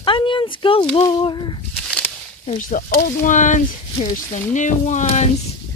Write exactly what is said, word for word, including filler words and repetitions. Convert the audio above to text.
Onions galore. There's the old ones. Here's the new ones.